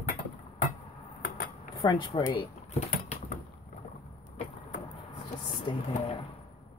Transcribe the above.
French braid. Just stay there.